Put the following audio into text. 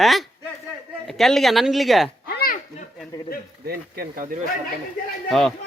হ্যাঁ, কেন লিগা? নানির লিগা? হ।